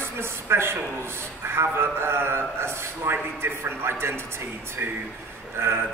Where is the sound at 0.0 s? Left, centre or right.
Right.